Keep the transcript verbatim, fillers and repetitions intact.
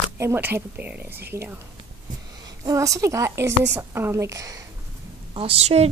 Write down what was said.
And what type of bear it is, if you know. And the last one I got is this, um, like, ostrich.